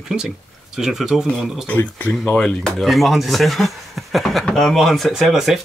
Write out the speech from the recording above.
Künzing, zwischen Vilshofen und Osthofen. Klingt naheliegend, ja. Die machen sich selber, Säfte.